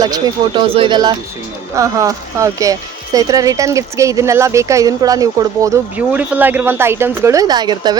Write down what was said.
Lakshmi photos ಇದೆಲ್ಲ. ಹಾಂ, okay. So ಈ ಥರ ರಿಟರ್ನ್ ಗಿಫ್ಟ್ಸ್ಗೆ ಇದನ್ನೆಲ್ಲ ಬೇಕಾ? ಇದನ್ನು ಕೂಡ ನೀವು ಕೊಡ್ಬೋದು. ಬ್ಯೂಟಿಫುಲ್ ಆಗಿರುವಂಥ ಐಟಮ್ಸ್ಗಳು ಇದಾಗಿರ್ತವೆ.